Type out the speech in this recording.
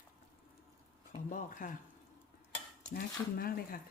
ขอบอกค่ะ น่ากินมากเลยค่ะ